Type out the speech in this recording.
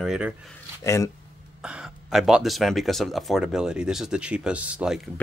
Generator. And I bought this fan because of affordability. This is the cheapest like